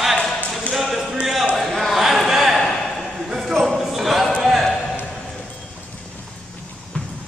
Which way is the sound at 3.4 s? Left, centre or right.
Centre.